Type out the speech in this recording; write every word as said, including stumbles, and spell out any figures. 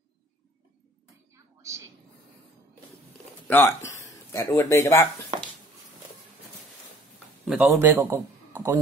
Rồi, test u ét bê cho bác. Mình có u ét bê có có có, có.